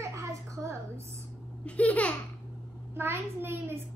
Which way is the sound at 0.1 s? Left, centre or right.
Right.